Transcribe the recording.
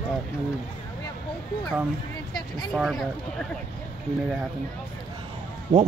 That we would come this far, but we made it happen. What